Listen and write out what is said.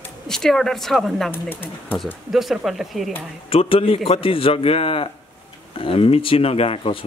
Stay order छ भन्दा भन्दै पनि दोस्रो पल्ट फेरि आयो। टोटली कति जग्गा मिचिन गएको छ?